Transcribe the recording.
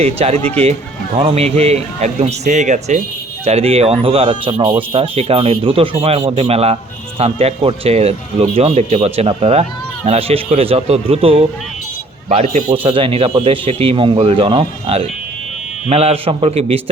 চারিদিকে ঘন মেঘে একদম সেয়ে গেছে, চারিদিকে অন্ধকার আচ্ছন্ন অবস্থা। সে কারণে দ্রুত সময়ের মধ্যে মেলা স্থান ত্যাগ করছে লোকজন। দেখতে পাচ্ছেন আপনারা, মেলা শেষ করে যত দ্রুত বাড়িতে পৌঁছা যায় নিরাপদে সেটি মঙ্গলজনক। আর মেলার সম্পর্কে বিস্তারিত।